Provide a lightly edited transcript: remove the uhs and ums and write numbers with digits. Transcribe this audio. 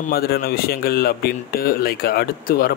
மாதிரியான விஷயங்கள் அப்படின்ட்டு லைக் அடுத்து வர.